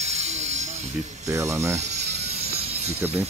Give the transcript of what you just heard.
Bitela, né? Fica bem